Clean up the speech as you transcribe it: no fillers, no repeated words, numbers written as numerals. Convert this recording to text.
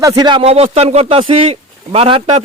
ছিলাম, অবস্থান করতেছি বারহাট্টা।